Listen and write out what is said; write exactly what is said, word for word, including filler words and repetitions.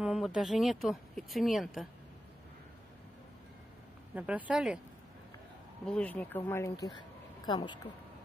По-моему, даже нету и цемента. Набросали булыжников маленьких камушков.